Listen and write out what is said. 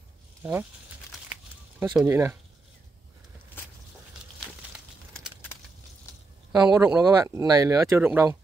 Đó. Nó sổ nhị nè. Nó không có rụng đâu các bạn, này là nó chưa rụng đâu.